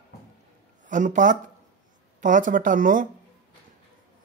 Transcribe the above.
अनुपात 5/9।